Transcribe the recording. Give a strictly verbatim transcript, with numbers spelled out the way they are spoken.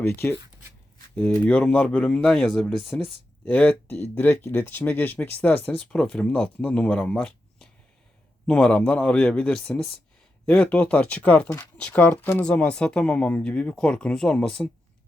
Tabii ki e, yorumlar bölümünden yazabilirsiniz. Evet, direkt iletişime geçmek isterseniz profilimin altında numaram var. Numaramdan arayabilirsiniz. Evet dostlar, çıkartın. Çıkarttığınız zaman satamamam gibi bir korkunuz olmasın.